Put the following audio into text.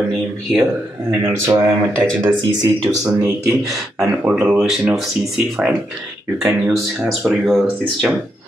Name here, and also I am attached the CC 2018 and older version of CC file. You can use as per your system.